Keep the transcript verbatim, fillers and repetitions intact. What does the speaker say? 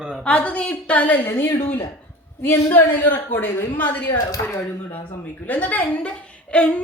അത് നീ ഇട്ടാലല്ലേ, നീ ഇടൂല. നീ എന്ത് വേണേലും റെക്കോർഡ് ചെയ്തു. ഇമ്മാതിരി പരിപാടി ഒന്നും ഇടാൻ സമ്മതിക്കൂല. എന്നിട്ട് എന്റെ.